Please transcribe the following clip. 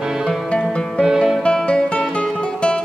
(no speech)